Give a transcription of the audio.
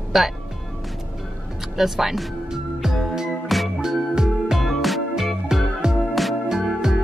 But that's fine.